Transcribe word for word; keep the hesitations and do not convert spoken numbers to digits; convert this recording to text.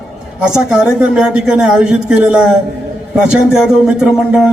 असा कार्यक्रम या ठिकाणी आयोजित केलेला आहे. प्रशांत यादव मित्रमंडळ.